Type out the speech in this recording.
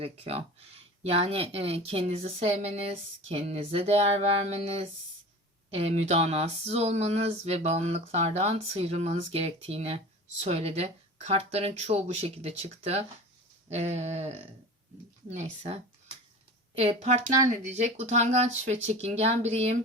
Gerekiyor. Yani kendinizi sevmeniz, kendinize değer vermeniz, müdanasız olmanız ve bağımlılıklardan sıyrılmanız gerektiğini söyledi. Kartların çoğu bu şekilde çıktı. Neyse. Partner ne diyecek? Utangaç ve çekingen biriyim.